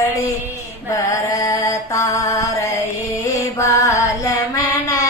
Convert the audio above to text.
बरतार ये बाल मन।